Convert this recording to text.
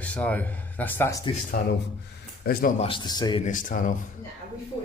So that's this tunnel. There's not much to see in this tunnel. No, we thought.